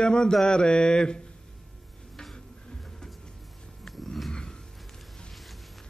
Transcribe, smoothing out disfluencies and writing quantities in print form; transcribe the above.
Andare.